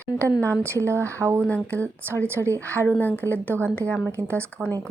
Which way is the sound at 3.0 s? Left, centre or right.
Left.